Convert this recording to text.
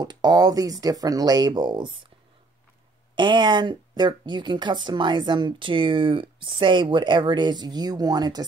All these different labels. And there you can customize them to say whatever it is you want it to.